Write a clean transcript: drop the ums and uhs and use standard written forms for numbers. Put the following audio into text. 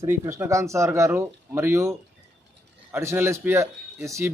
Shri Krishnakanth sir గారు మరియు additional SP SEB.